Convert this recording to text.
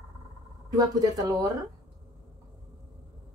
2 butir telur.